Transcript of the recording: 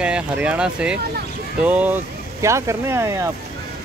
हरियाणा से, तो क्या करने आए हैं आप?